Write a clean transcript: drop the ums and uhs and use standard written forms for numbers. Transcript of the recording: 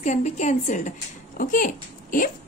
Can be cancelled. Okay, if